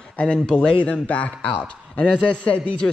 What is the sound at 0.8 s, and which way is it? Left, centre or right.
A man's voice, left.